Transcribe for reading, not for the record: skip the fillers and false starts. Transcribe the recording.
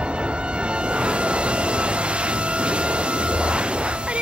(no speech)